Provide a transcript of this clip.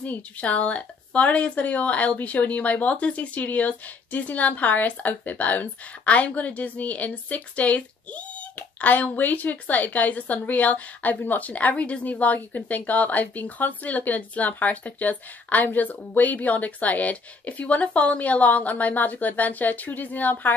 YouTube channel. For today's video, I will be showing you my Walt Disney Studios Disneyland Paris outfit bounds. I am going to Disney in 6 days. Eek! I am way too excited, guys. It's unreal. I've been watching every Disney vlog you can think of. I've been constantly looking at Disneyland Paris pictures. I'm just way beyond excited. If you want to follow me along on my magical adventure to Disneyland Paris,